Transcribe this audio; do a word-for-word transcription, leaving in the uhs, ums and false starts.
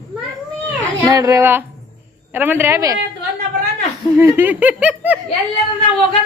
ನೋಡ್ರಿ ವಾ, ಆರಾಮಂದ್ರಿ ಅಬೆ? ಎಲ್ಲರ.